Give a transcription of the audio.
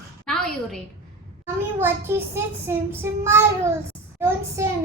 Now you read. Mommy, what you said, same, same my rules. Don't say.